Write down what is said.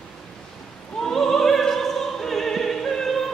Voi lo sapete.